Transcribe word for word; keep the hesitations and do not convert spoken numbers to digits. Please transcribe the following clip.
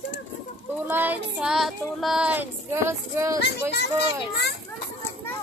Two lines ha, two lines. Girls, girls, boys, boys.